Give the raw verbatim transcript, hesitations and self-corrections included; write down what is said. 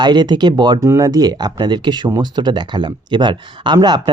বাইরে থেকে বর্ণনা দিয়ে আপনাদেরকে সমস্তটা দেখালাম। এবার আমরা আপনার।